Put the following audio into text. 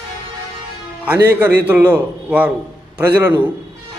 అనేక రీతుల్లో వారు ప్రజలను.